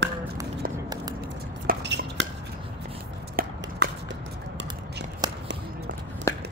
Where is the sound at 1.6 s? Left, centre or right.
Right.